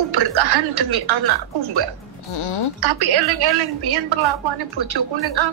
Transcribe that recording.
Bertahan demi anakku, Mbak. Tapi eleng-eleng biyen perlakuannya bojoku ning.